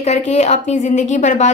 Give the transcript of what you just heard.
करके अपनी जिंदगी बर्बाद।